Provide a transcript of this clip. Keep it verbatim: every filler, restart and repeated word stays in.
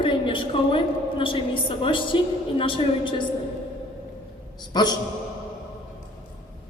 Imię szkoły, naszej miejscowości i naszej ojczyzny. Spocznij.